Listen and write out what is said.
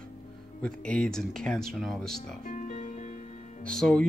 with AIDS and cancer and all this stuff. So, you